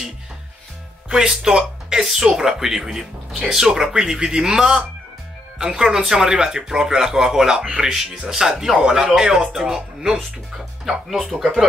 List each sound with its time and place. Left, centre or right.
1.0 s music: centre
1.5 s speech: centre